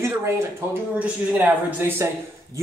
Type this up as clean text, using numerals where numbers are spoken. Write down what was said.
You the range, I told you we were just using an average. They say you